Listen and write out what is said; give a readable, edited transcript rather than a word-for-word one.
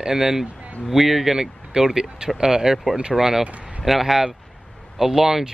And then we're going to go to the airport in Toronto, and I have a long